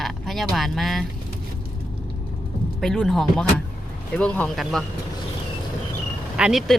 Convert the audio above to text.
พยาบาลมา ไปรุ่นห้องบ่ค่ะ ไปเบิ่งห้องกันบ่ อันนี้ตื่น